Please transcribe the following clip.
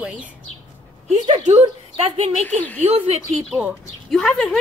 Anyways, he's the dude that's been making deals with people. You haven't heard